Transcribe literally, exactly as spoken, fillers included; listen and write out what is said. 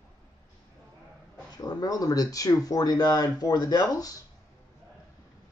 Jon Merrill, number to two forty-nine for the Devils.